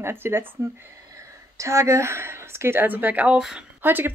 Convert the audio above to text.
Als die letzten Tage. Es geht also bergauf. Heute gibt